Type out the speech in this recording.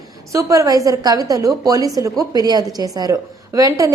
Supervisor కవితలు పోలీసులకు ఫిర్యాదు చేశారు. వెంటనే.